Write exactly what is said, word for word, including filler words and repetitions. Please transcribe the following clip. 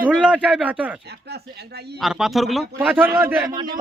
ঝুল্লা চাই ভেতর আছে। আর পাথরগুলো? পাথর।